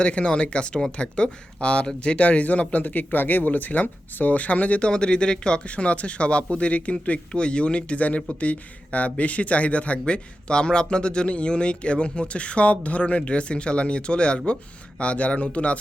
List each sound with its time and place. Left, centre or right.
0.0 s speech: left
4.9 s speech: left